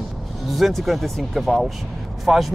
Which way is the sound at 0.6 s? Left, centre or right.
Centre.